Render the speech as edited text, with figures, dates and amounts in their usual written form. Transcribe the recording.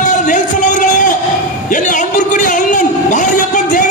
Nelson அவர்களையோ, என் அன்பிற்குரிய அண்ணன் மாரியப்பன்.